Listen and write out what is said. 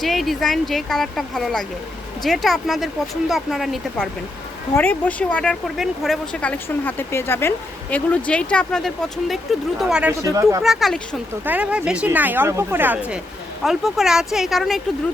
যেই ডিজাইন, যেই কালারটা ভালো লাগে, যেটা আপনাদের পছন্দ আপনারা নিতে পারবেন। ঘরে বসে অর্ডার করবেন, ঘরে বসে কালেকশন হাতে পেয়ে যাবেন। এগুলো যেইটা আপনাদের পছন্দ একটু দ্রুত অর্ডার করতে। টুকরা কালেকশন তো, তাই না ভাই? বেশি নাই, অল্প করে আছে, অল্প করে আছে, এই কারণে একটু দ্রুত।